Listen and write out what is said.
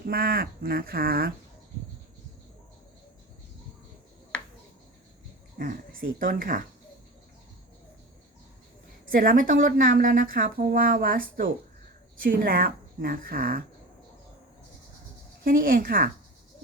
มากนะคะ สี่ต้นค่ะ เสร็จแล้วไม่ต้องรดน้ำแล้วนะคะ เพราะว่าวัสดุ ชื้นแล้วนะคะ แค่นี้เองค่ะ